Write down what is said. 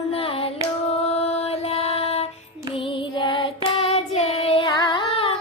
Lola Nirata Jaya.